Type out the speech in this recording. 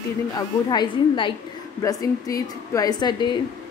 Maintaining a good hygiene like brushing teeth twice a day.